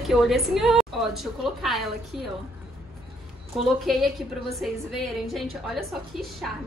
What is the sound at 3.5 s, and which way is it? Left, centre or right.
A woman's voice, centre.